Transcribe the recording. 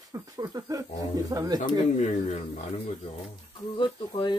300명이면 많은 거죠. 그것도 거의.